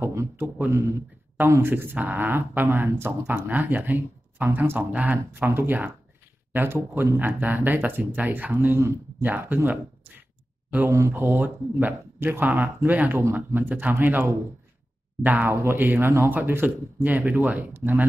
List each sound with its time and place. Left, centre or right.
0.0 s speech: right
0.7 s speech: right
5.3 s speech: right
8.7 s speech: right
9.2 s speech: right
10.9 s speech: right